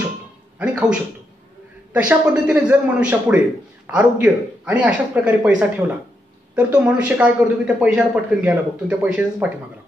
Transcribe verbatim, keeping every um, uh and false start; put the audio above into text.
शकतो आणि खाऊ शकतो. तशा पद्धतीने जर मनुष्यापुढे आरोग्य आणि अशाच प्रकारे पैसा ठेवला तर तो मनुष्य काय करतो की त्या पैशाला पटकन घ्यायला बघतो, त्या पैशाच्याच पाठीमागे लागतो.